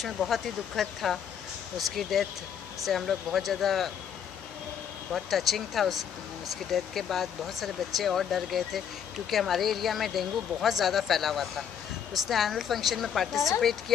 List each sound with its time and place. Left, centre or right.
0.0 s speech: centre
5.1 s speech: centre